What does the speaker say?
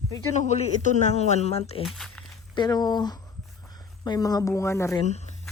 Medyo nahuli ito ng 1 month eh. Pero may mga bunga na rin.